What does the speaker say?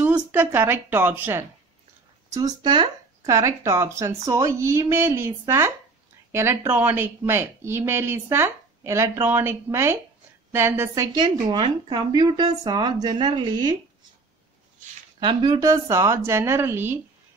Choose the correct option. Choose the correct option. So email is an electronic mail. Email is an electronic mail. Then the second one, computers are generally